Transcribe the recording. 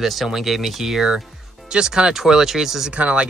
That someone gave me here. Just kind of toiletries. This is kind of like